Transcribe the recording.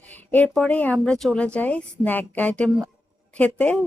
এরপরেই আমরা চলে যাই স্ন্যাক আইটেম খেতে।